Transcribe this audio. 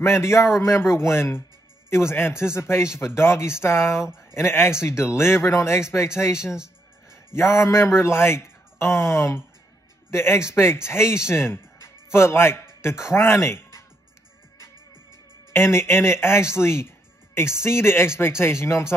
Man, do y'all remember when it was anticipation for Doggystyle and it actually delivered on expectations? Y'all remember like the expectation for like the Chronic and it actually exceeded expectations, you know what I'm talking